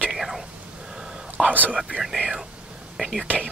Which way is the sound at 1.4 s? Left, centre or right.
Right.